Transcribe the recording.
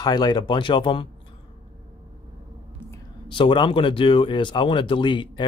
Highlight a bunch of them. So what I'm going to do is I want to delete